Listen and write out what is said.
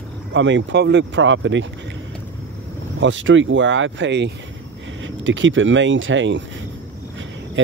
I mean public property, a street where I pay to keep it maintained.